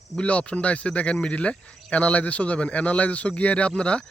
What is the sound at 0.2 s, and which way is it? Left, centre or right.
Speech, left.